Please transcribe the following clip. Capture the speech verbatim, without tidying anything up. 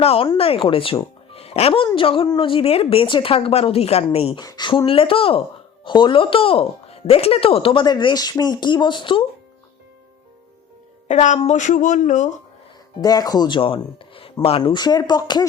অন্যায় করেছ। এমন জঘন্য জীবের বেঁচে থাকবার অধিকার নেই। শুনলে তো? হলো তো? দেখলে তো তোমাদের রেশমি কি বস্তু? রাম বসু বলল, দেখো জন, মানুষের পক্ষে।